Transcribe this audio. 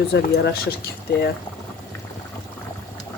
Gözəl yaraşır kiftəyə.